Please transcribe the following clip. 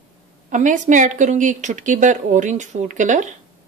अब मैं इसमें ऐड करूंगी एक चुटकी भर orange food colour.